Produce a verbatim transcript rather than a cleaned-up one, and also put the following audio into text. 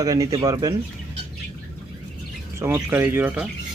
টাকায় নিতে পারবেন। চমৎকার এই জোড়াটা।